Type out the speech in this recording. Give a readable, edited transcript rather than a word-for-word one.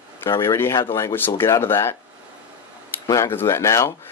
All right, we already have the language, so we'll get out of that. We're not going to do that now.